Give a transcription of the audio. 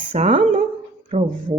Само проводимо.